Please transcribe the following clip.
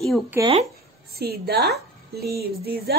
You can see the leaves. These are